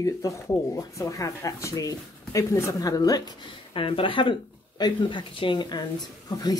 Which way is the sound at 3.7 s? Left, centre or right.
Left.